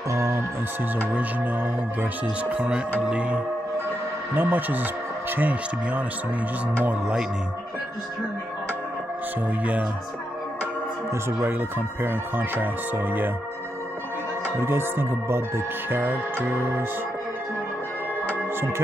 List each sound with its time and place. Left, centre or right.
0.1 s music: right
1.1 s speech: right
2.5 s speech: centre
4.4 s speech: right
12.0 s speech: right
14.6 s speech: right
18.4 s music: right